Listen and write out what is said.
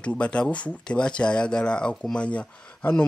Batabufu tebakyayagala okumanya. Ano.